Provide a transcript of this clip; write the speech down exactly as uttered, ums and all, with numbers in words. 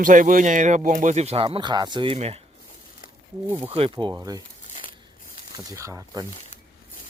ใส่เบอร์ใหญ่นะครับบวงเบอร์สิบสามมันขาดซื้อไหม อู้บ่เคยพอเลย คันสิขาดปานนี้